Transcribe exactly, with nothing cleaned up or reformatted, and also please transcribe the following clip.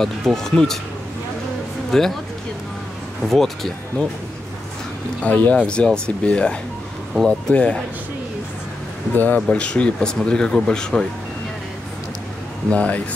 Отбухнуть. Да? Водки, но... Водки. Ну, а я взял себе латте. Большие есть. Да, большие. Посмотри, какой большой. Nice.